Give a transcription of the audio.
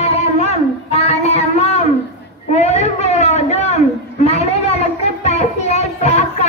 மரமும் பணமும் ஒருபோதும் மனிதனுக்கு பசியை போக்க.